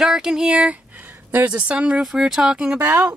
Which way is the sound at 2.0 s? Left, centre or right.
Centre.